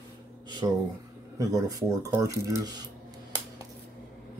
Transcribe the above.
So here go the four cartridges.